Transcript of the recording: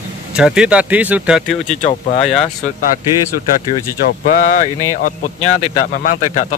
Jadi tadi sudah diuji coba ya, tadi sudah diuji coba, ini outputnya memang tidak